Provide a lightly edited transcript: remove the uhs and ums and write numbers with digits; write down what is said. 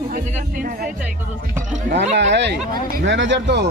না না, এই ম্যানেজার তো।